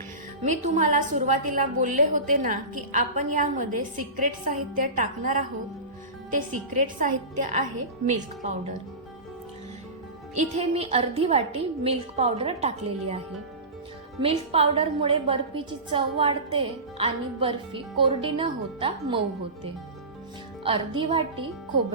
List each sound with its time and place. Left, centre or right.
0.4 s a woman's voice: centre
6.8 s a woman's voice: centre
10.3 s a woman's voice: centre
20.7 s a woman's voice: centre